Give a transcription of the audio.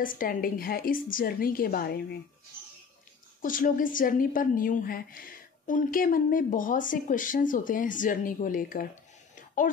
Understanding है इस journey के बारे में। कुछ लोग इस जर्नी पर न्यू हैं, उनके मन में बहुत से क्वेश्चंस होते हैं इस जर्नी को लेकर। और।